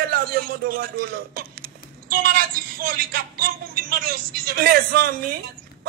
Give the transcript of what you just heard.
La pou yo mande w padon la. Son maladi foli kap pranm pou m vin mande w eskize. Mezanmi.